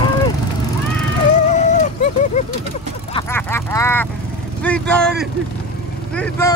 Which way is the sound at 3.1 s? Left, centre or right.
Centre.